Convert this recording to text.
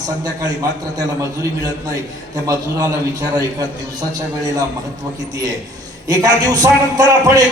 संध्याकाळी मात्र त्याला मजुरी मिळत नाही. त्या मजुराला विचारा, एका दिवसाच्या वेळेला महत्व किती आहे. एका दिवसानंतर आपण.